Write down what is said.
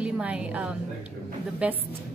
My the best.